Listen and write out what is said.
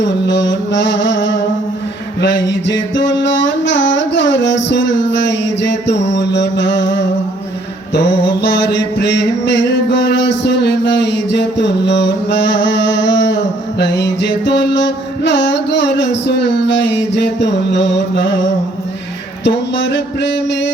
তুলনা, নাই যে তুলনা গো রাসূল, নাই যে তুলনা। তোমার প্রেমের গো রাসূল নাই যে তুলনা, নাই যে তুলনা গো রাসূল, নাই যে তুলনা। তোমার প্রেমে।